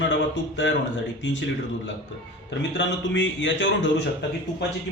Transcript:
डबा तूप तयार होण्यासाठी 300 लिटर दूध लागतं. तर मित्रांनो, तुम्ही याच्यावरून ठरवू शकता की तुपाची किंमत.